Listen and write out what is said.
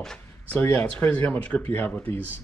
So yeah, it's crazy how much grip you have with these.